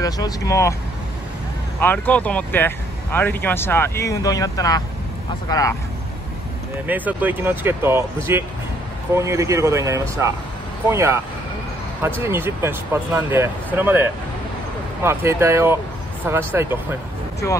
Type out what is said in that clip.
正直もう歩こうと思って歩いてきました。いい運動になったな、朝から。メーソット行きのチケットを無事購入できることになりました。今夜8時20分出発なんで、それまでまあ携帯を探したいと思います。今日。